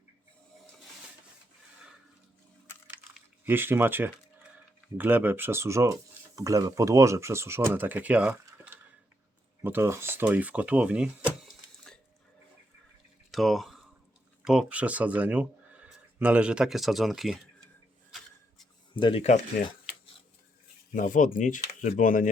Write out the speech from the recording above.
Jeśli macie glebę, podłoże przesuszone, tak jak ja, bo to stoi w kotłowni, to po przesadzeniu należy takie sadzonki delikatnie nawodnić, żeby one nie